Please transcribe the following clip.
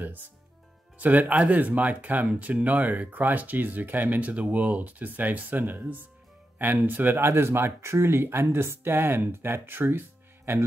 So that others might come to know Christ Jesus, who came into the world to save sinners, and so that others might truly understand that truth and